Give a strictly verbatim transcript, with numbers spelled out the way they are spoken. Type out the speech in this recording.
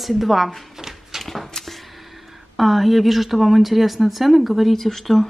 Два. А, я вижу, что вам интересны цены. Говорите, что